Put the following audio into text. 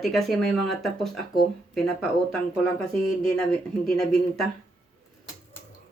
Kasi may mga tapos ako, pinapautang ko lang kasi hindi nabinta.